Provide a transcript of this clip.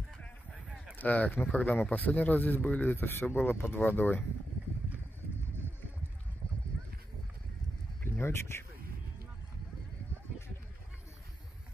Так, ну когда мы последний раз здесь были, это все было под водой. Пенечки.